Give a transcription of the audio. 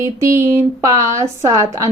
3, 5, 7 आणि.